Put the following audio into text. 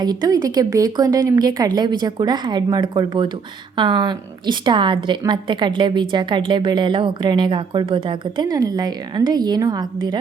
ಆಗಿತ್ತು. ಇದಕ್ಕೆ ಬೇಕು ಅಂದರೆ ನಿಮಗೆ ಕಡಲೆ ಬೀಜ ಕೂಡ ಆ್ಯಡ್ ಮಾಡ್ಕೊಳ್ಬೋದು ಇಷ್ಟ ಆದರೆ. ಮತ್ತು ಕಡಲೆ ಬೀಜ, ಕಡಲೆಬೇಳೆ ಎಲ್ಲ ಒಗ್ಗರಣೆಗೆ ಹಾಕ್ಕೊಳ್ಬೋದಾಗುತ್ತೆ. ನಾನು ಅಂದರೆ ಏನೂ ಹಾಕ್ದಿರ.